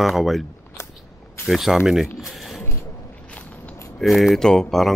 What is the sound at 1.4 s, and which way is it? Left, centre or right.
Speech, centre.